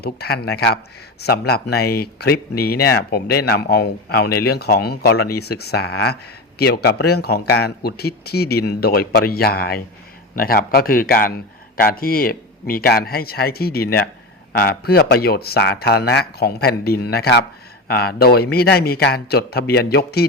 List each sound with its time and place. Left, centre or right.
0.0 s speech: left